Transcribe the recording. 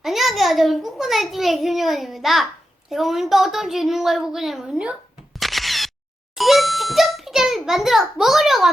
안녕하세요. 저는 꼬꼬다리TV의 김영원입니다. 제가 오늘 또 어떤 재밌는 걸 해보냐면요. 집에서 직접 피자를 만들어 먹으려고.